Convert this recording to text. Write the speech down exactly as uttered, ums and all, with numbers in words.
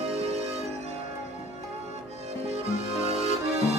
(no speech)